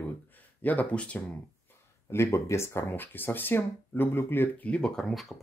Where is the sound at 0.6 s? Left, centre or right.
Centre.